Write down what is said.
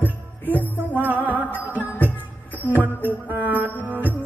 พิศวาส มันอุกอาจ